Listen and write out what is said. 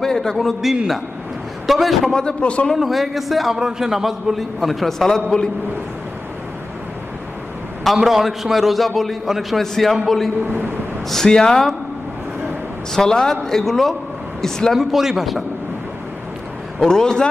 এটা কোনো দিন না। তবে সমাজে প্রচলন হয়ে গেছে, আমরা অনেক সময় নামাজ বলি, অনেক সময় সালাত বলি, আমরা অনেক সময় রোজা বলি, অনেক সময় সিয়াম বলি। সিয়াম, সালাত এগুলো ইসলামী পরিভাষা। রোজা।